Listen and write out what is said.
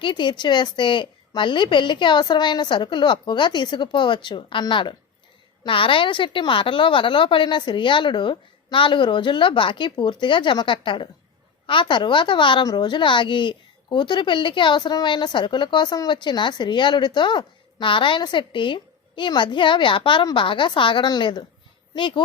తీర్చివేస్తే మళ్ళీ పెళ్లికి అవసరమైన సరుకులు అప్పుగా తీసుకుపోవచ్చు అన్నాడు. నారాయణ శెట్టి మాటలో వలలో పడిన సిరియాలుడు 4 రోజుల్లో బాకీ పూర్తిగా జమ కట్టాడు. ఆ తరువాత వారం రోజులు ఆగి కూతురు పెళ్లికి అవసరమైన సరుకుల కోసం వచ్చిన సిరియాలుడితో నారాయణ శెట్టి, ఈ మధ్య వ్యాపారం బాగా సాగడం లేదు, నీకు